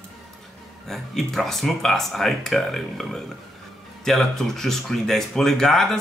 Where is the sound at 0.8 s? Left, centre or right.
Centre.